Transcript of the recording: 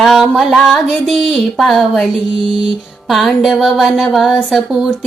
రామలాగే దీపావళి. పాండవ వనవాస పూర్తి.